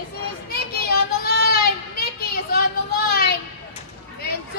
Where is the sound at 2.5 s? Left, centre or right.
Left.